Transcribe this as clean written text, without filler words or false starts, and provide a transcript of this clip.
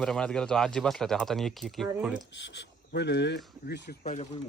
मळ्यात गेलो तो आजी बसला त्या हाताने एक एक एक फोडीत. पहिले 20-20 पाहिलं.